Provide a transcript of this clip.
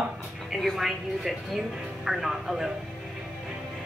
And remind you that you are not alone.